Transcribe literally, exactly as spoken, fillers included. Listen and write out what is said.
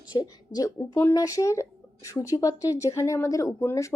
হচ্ছে যে উপন্যাসের সূচিপত্রের যেখানে আমাদের উপন্যাস।